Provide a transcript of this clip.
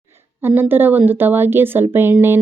ಅನಂತರ ಒಂದು ತವಾಗೆ ಸ್ವಲ್ಪ ಎಣ್ಣೆಯನ್ನು.